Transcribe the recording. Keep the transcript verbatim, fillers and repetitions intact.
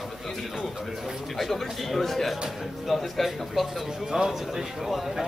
A je to prší prostě. Tam dneska je špatnou. No.